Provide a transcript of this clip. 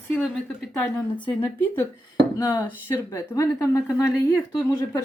Сіли ми капітально на цей напіток, на щербет. У мене там на каналі є, хто може.